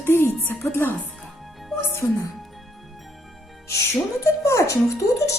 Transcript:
Дивіться, будь ласка, ось вона. Що ми тут бачимо? Хто тут